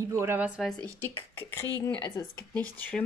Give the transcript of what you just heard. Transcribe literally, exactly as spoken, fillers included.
Oder was weiß ich, dick kriegen. Also es gibt nichts Schlimmeres.